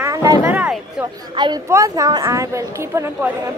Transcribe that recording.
And I've arrived. So I will pause now and I will keep on pausing and